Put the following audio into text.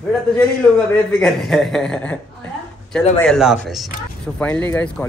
बेटा तुझे नहीं लूंगा, बेफिक्र है। चलो भाई अल्लाह हाफिज़। So finally guys.